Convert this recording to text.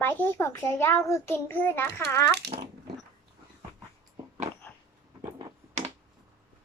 ไปที่ผมจะเล่าคือกินพืชนะครับ